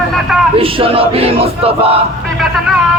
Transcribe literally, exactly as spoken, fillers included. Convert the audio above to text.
বিশ্ব নবী মুস্তফা। বিভেদ।